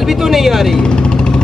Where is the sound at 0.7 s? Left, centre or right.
Left.